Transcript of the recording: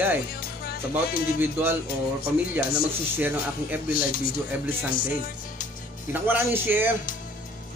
Sa bawat individual or pamilya na magsishare ng aking every live video every Sunday. Pinakamaraming share.